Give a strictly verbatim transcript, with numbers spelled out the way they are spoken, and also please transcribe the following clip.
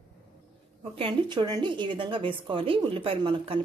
Okay అండి, చూడండి ఈ విధంగా వేసుకోవాలి. ఉల్లిపాయలు మనకు కనిపి.